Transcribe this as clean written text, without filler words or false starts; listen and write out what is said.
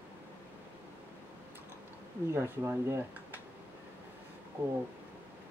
いい味わいで、こう。